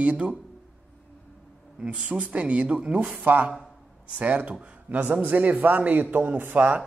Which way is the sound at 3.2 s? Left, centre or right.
Right.